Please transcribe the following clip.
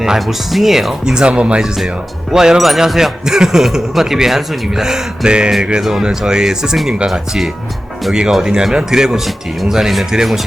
아, 뭘 스승이에요. 인사 한 번만 해주세요. 와, 여러분 안녕하세요. 우파TV의 한순입니다. 네, 그래서 오늘 저희 스승님과 같이 여기가 어디냐면 드래곤시티, 용산에 있는 드래곤시티.